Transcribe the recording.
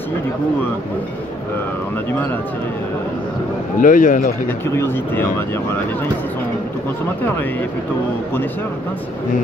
Du coup, on a du mal à attirer l'œil, la curiosité, on va dire. Voilà. Les gens ici sont plutôt consommateurs et plutôt connaisseurs, je pense.